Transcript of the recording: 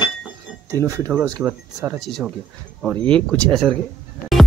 तीनों फिट होगा, उसके बाद सारा चीज़ हो गया। और ये कुछ ऐसा करके।